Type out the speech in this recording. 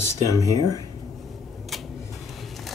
Stem here.